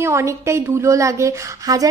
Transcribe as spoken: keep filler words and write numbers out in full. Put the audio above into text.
অনেকটাই ধুলো লাগে, হাজার।